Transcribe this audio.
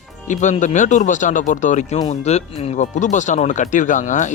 இப்போ இந்த மேட்டூர் பஸ் ஸ்டாண்டை பொறுத்த வரைக்கும் வந்து இப்போ புது பஸ் ஸ்டாண்ட் ஒன்று கட்டியிருக்காங்க.